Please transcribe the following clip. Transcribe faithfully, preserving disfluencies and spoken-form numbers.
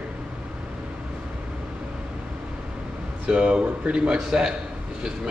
So we're pretty much set. It's just a